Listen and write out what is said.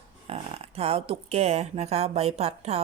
เท้าตุ๊กแกนะคะ ใบพัดเท้า